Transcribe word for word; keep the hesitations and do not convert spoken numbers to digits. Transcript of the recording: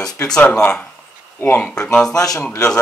Специально он предназначен для